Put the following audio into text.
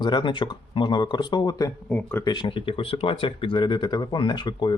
Зарядничок можна використовувати у критичних якихось ситуаціях, підзарядити телефон не швидкою.